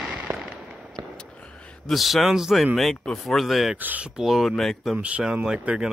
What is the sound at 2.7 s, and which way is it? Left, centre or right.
A man's voice, centre.